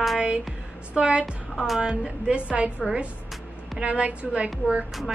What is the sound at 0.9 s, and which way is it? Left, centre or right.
A woman's voice, right.